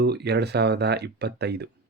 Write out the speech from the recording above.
2025.